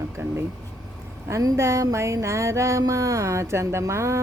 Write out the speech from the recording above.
కండి. అందమైన రామ చందమా.